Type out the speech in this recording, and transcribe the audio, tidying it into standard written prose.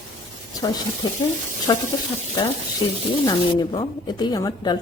6 থেকে 7টা শীষ দিয়ে নামিয়ে নেব। এতেই আমার ডাল।